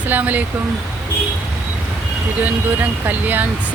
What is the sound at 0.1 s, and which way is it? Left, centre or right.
Speech, right.